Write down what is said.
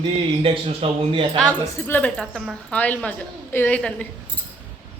Induction stove ఉంది. సిమ్లో పెట్టు అత్తమ్మ, ఆయిల్ మగ ఇదైతుంది.